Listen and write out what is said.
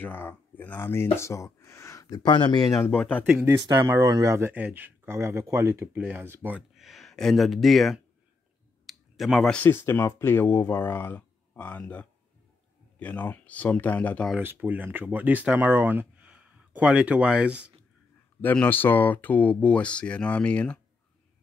Draw, you know what I mean? So the Panamanians, but I think this time around we have the edge because we have the quality players. But end of the day, them have a system of play overall, and you know, sometimes that always pull them through. But this time around, quality wise, them not so too bossy, you know what I mean?